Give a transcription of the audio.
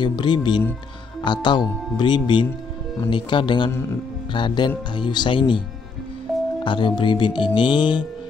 Bribin atau Bribin menikah dengan Raden Ayu Saini. Aryo Bribin ini